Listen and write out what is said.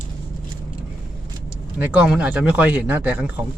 ในกล้องมันอาจจะไม่ค่อยเห็นนะ แต่ของ